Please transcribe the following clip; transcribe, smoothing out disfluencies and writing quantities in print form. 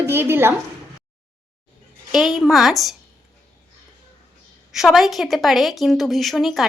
দিয়ে দিলাম। এই মাছ সবাই খেতে পারে, কিন্তু ভীষণই।